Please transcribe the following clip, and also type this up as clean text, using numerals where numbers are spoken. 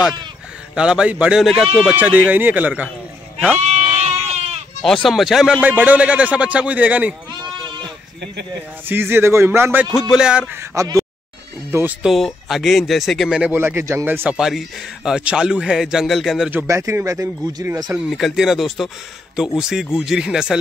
लाला भाई बड़े होने का कोई बच्चा देगा ही नहीं है कलर का। हाँ औसम बच्चा है इमरान भाई, बड़े होने का ऐसा बच्चा कोई देगा नहीं। चीज ये देखो, इमरान भाई खुद बोले यार। अब दोस्तों अगेन जैसे कि मैंने बोला कि जंगल सफारी चालू है, जंगल के अंदर जो बेहतरीन बेहतरीन गुजरी नस्ल निकलती है ना दोस्तों, तो उसी गुजरी नस्ल।